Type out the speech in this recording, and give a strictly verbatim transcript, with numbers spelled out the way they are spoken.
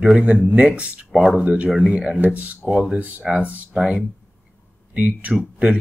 During the next part of the journey, and let's call this as time T two, till